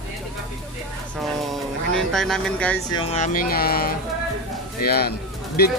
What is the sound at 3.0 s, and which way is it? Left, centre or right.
Speech, left.